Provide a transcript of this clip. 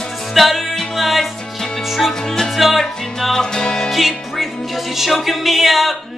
To stuttering lies to keep the truth in the dark, and I'll keep breathing 'cause you're choking me out.